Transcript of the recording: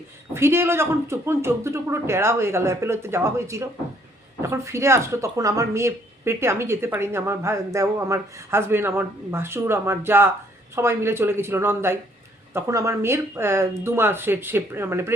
ফিরে এলো যখন, চোখ দুটো পুরো টেরা হয়ে গেল। অ্যাপোলোতে যাওয়া হয়েছিল, যখন ফিরে আসলো তখন আমার মেয়ে পেটে, আমি যেতে পারিনি, আমার ভাই দেও, আমার হাজবেন্ড, আমার ভাসুর, আমার যা সবাই মিলে চলে গেছিলো নন্দাই। তখন আমার মেয়ের 2 মাসের সে মানে।